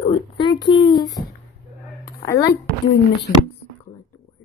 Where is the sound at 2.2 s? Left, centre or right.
Centre.